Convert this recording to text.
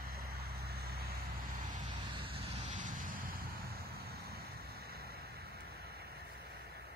(no speech)